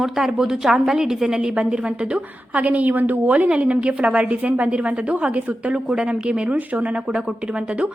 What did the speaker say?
ನೋಡ್ತಾ ಇರ್ಬೋದು, ಚಾಂದ್ಬಾಲಿ ಡಿಸೈನ್ ಅಲ್ಲಿ ಬಂದಿರುವಂತದ್ದು. ಹಾಗೆಯೇ ಈ ಒಂದು ಓಲಿನಲ್ಲಿ ನಮಗೆ ಫ್ಲವರ್ ಡಿಸೈನ್ ಬಂದಿರುವಂತದ್ದು. ಹಾಗೆ ಸುತ್ತಲೂ ಕೂಡ ನಮಗೆ ಮೆರೂನ್ ಸ್ಟೋನ್ ಅನ್ನು ಕೂಡ ಕೊಟ್ಟಿರುವಂತದ್ದು.